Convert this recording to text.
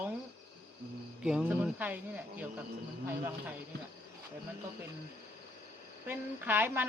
ง สมุนไพรนี่แหละเกี่ยวกับสมุนไพรวังไทยนี่แหละแต่มันก็เป็นขายมา